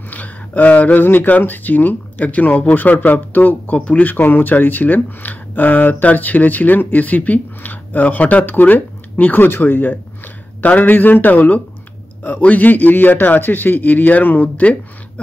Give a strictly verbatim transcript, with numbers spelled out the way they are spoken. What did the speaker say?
রজনীকান্ত যিনি একজন অবসরপ্রাপ্ত পুলিশ কর্মচারী ছিলেন, তার ছেলে ছিলেন এসিপি, হঠাৎ করে নিখোঁজ হয়ে যায়। তার রিজনটা হলো ওই যে এরিয়াটা আছে সেই এরিয়ার মধ্যে।